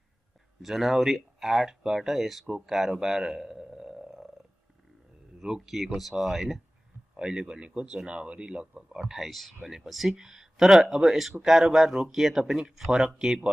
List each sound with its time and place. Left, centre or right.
0.6 s speech: centre
2.5 s a sound: centre
5.4 s speech: centre
7.2 s speech: centre
9.1 s speech: centre